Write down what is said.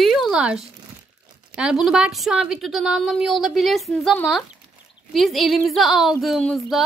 Büyüyorlar. Yani bunu belki şu an videodan anlamıyor olabilirsiniz ama biz elimize aldığımızda